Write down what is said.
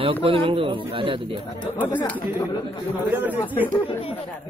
Yoko ni memang tu, nggak ada tu dia.